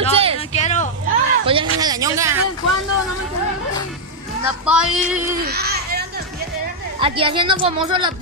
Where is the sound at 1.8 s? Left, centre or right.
Centre.